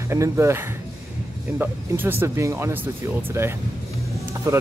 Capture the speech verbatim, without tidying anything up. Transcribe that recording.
And in the in the interest of being honest with you all today, I thought I'd